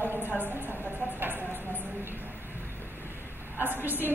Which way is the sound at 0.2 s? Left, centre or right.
Right.